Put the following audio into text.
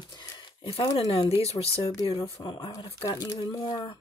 If I would have known these were so beautiful, I would have gotten even more.